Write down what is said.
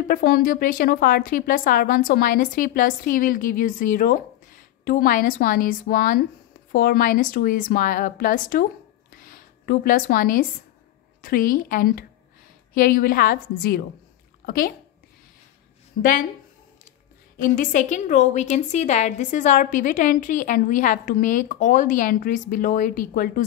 Perform the operation of R3 plus R1, so minus 3 plus 3 will give you 0, 2 minus 1 is 1, 4 minus 2 is plus 2, 2 plus 1 is 3, and here you will have 0. Okay, then in the second row we can see that this is our pivot entry and we have to make all the entries below it equal to